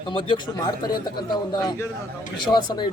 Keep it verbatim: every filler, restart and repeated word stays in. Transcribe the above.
ನಮ್ಮ ಅಧ್ಯಕ್ಷರು ಮಾಡ್ತಾರೆ ಅಂತಕ್ಕಂಥ ಒಂದು ವಿಶ್ವಾಸನ.